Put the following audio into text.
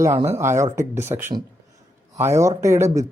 ആണ് aortic dissection. അയോർട്ടയുടെ